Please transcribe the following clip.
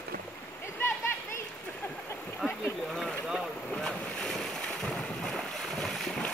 It's about that deep. I'll give you $100 for that one.